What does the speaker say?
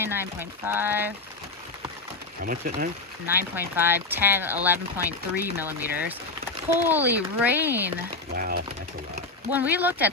9.5. How much at 9? 9.5, 10, 11.3 millimeters. Holy rain. Wow, that's a lot. When we looked at